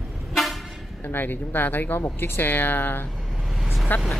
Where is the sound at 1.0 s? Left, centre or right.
Left.